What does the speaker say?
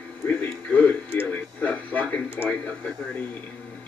Really good feeling. The fucking point of the 30 in.